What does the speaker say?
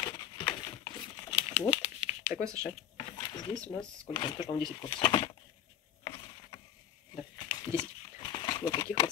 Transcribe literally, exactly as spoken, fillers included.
Вот такой саше. Здесь у нас сколько? Тоже, по-моему, десять порций. Да, десять. Вот таких вот.